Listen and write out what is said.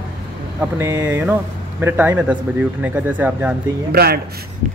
अपने मेरा टाइम है 10 बजे उठने का, जैसे आप जानते ही हैं। ब्रांड।